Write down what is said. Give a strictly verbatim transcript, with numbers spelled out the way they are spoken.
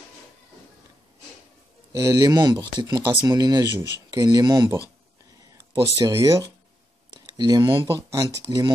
Les membres تتنقسموا لينا جوج، كاين les membres postérieurs، les membres les.